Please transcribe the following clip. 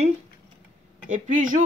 Et puis j'ouvre.